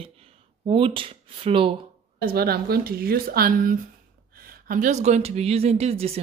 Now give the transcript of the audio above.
Wood floor. That's what I'm going to use, and I'm just going to be using this.